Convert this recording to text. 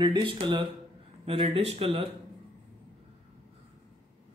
Reddish color.